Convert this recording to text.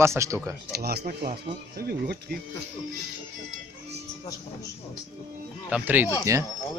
Класна штука. Класно, класно. Я люблю хоч три. Там три йдуть, ні?